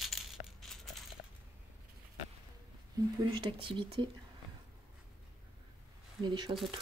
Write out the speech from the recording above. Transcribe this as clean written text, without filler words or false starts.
Une peluche d'activité. Il y a des choses à